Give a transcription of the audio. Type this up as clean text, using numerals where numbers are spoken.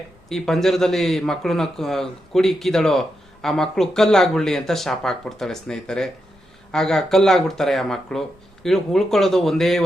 ಈ ಪಂಜರದಲ್ಲಿ ಮಕ್ಕಳನ್ನ ಕೂಡಿ ಇಕ್ಕಿದಳೋ ಆ ಮಕ್ಕಳು ಕಲ್ಲಾಗ್ಬಿಡ್ಲಿ ಅಂತ ಶಾಪ ಹಾಕ್ಬಿಡ್ತಾಳೆ ಸ್ನೇಹಿತರೆ. ಆಗ ಕಲ್ಲಾಗ್ಬಿಡ್ತಾರೆ ಆ ಮಕ್ಕಳು. ಉಳ್ಕೊಳ್ಳೋದು ಒಂದೇ.